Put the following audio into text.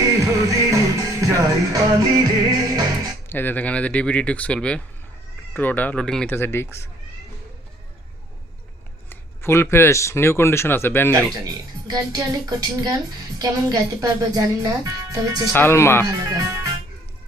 এই যে দেখেন, এই যে ডিভিডি ডিস্ক চলবে, পুরোটা লোডিং নিতেছে disc. Full fresh new condition আছে, ব্র্যান্ড নিউ। গানটি অনেক কঠিন গান, কেমন গাইতে পারবো জানি না, তবে চেষ্টা সালমা। করবো ভালো গাওয়ার।